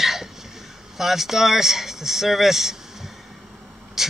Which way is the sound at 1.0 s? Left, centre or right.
Centre.